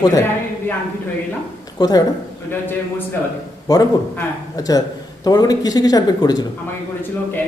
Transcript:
কোথায়? আমি আনফিট হয়ে গেলাম। কোথায় ওটা? ওটা হচ্ছে মুর্শিদাবাদে। বহরমপুর? হ্যাঁ। আচ্ছা, তোমার ওখানে কিসে কিসে আনফিট করেছিল? আমাকে করেছিল।